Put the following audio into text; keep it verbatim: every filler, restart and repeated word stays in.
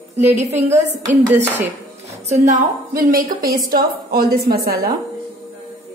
Lady fingers in this shape. So now we'll make a paste of all this masala.